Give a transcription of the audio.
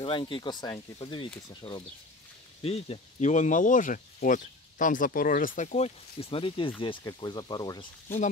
Кривенький, косенький. Подивіться, що робиться. Видите? И он моложе. Вот, там запорожец такой. И смотрите, здесь какой запорожец. Ну, нам.